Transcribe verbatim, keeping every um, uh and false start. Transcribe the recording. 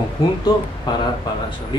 Conjunto para, para salir.